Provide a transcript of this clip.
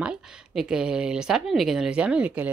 Mal, ni que les hablen, ni que no les llamen, ni que.